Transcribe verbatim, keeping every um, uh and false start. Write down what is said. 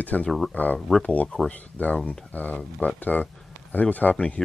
Tend to uh, ripple, of course, down, uh, but uh, I think what's happening here.